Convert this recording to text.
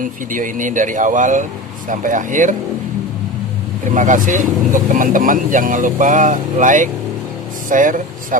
Video ini dari awal sampai akhir. Terima kasih untuk teman-teman, jangan lupa like, share, subscribe.